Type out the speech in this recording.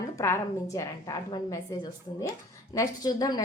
ప్రారంభించారంట. అటువంటి మెసేజ్ వస్తుంది. నెక్స్ట్ చూద్దాం.